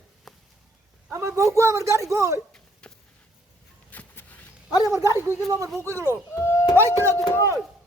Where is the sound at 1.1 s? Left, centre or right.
Right.